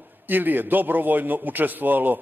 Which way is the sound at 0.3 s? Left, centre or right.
Right.